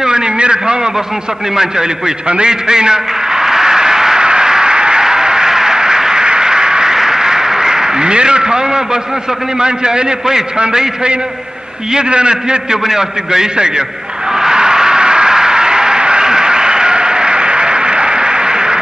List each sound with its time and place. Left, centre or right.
0.0 s a sound: right
1.5 s a man's voice: right
2.2 s a man's voice: right
2.7 s a sound: right
6.2 s quack: right
9.6 s a man's voice: right
11.9 s a man's voice: right
12.8 s a man's voice: centre
14.3 s a sound: right